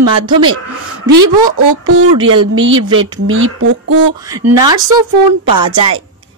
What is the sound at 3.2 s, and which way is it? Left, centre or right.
Speech, right.